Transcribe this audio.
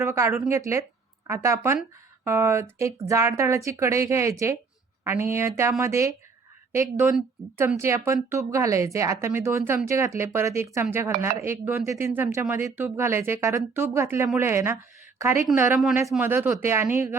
सर्व काढून घेतलेत. आता आपण एक जाड तळाची कढई घ्यायचे आणि त्यामध्ये 1-2 चमचे आपण तूप घालायचे. आता मी 2 चमचे घातले, परत 1 चमचा घालणार. 1-2 ते 3 चमच्यामध्ये तूप घालायचे, कारण तूप घातल्यामुळे आहे ना खारीक नरम होण्यास मदत होते आणि.